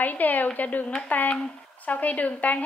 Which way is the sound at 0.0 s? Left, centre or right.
Left.